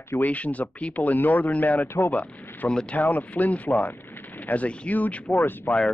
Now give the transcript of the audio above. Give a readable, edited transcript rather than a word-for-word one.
Evacuations of people in northern Manitoba from the town of Flin Flon as a huge forest fire.